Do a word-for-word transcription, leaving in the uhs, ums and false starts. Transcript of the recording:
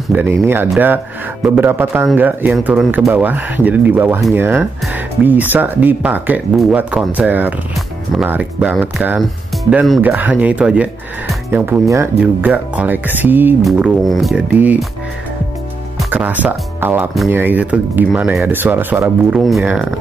Dan ini ada beberapa tangga yang turun ke bawah. Jadi di bawahnya bisa dipakai buat konser. Menarik banget kan? Dan gak hanya itu aja, yang punya juga koleksi burung. Jadi kerasa alamnya itu tuh gimana ya, ada suara-suara burungnya.